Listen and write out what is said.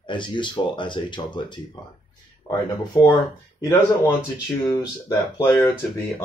As useful as a chocolate teapot. All right, number 4, he doesn't want to choose that player to be